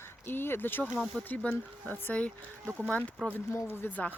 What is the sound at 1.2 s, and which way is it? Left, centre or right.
Speech, centre.